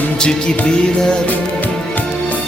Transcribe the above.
İnci gibiler.